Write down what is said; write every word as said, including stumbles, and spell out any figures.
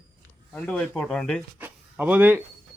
രണ്ട് പൈപ്പ് ഓട്ടാണ്ട്. അപ്പോൾ ഇത്.